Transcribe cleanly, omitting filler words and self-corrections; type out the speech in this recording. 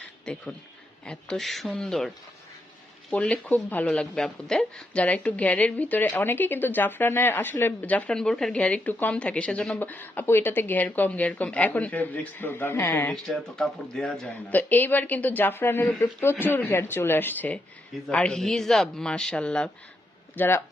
দেখুন এত সুন্দর, পরলে খুব ভালো লাগবে আপুদের। যারা একটু ঘেরের ভিতরে, অনেকে কিন্তু জাফরানের, আসলে জাফরান বোরখার ঘের একটু কম থাকে, সেজন্য আপু এটাতে ঘের কম, ঘের কম। এখন ফেব্রিক্স তো দামি, ফেব্রিক্সটা এত কাপড় দেয়া যায় না। তো এইবার কিন্তু জাফরানের উপরে প্রচুর ঘের চলে আসছে। আর হিজাব মাশাআল্লাহ, যারা